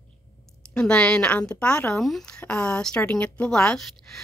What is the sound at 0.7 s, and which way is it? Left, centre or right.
Speech, centre.